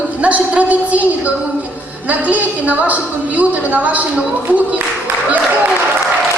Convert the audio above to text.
Наші традиційні дарунки, наклейки на ваші комп'ютери, на ваші ноутбуки, в якому